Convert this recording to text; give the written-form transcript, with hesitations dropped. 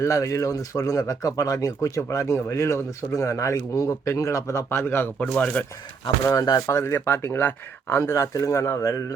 வெளியில் வந்து சொல்லுங்கள். வெக்கப்படாதீங்க, கூச்சப்படாதீங்க, வெளியில் வந்து சொல்லுங்கள். நாளைக்கு உங்கள் பெண்கள் அப்போ தான் பாதுகாக்கப்படுவார்கள். அப்புறம் அந்த பக்கத்துலேயே பார்த்தீங்களா, ஆந்திரா தெலுங்கானா.